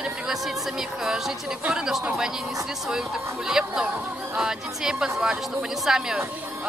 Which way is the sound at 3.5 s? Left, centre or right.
Centre.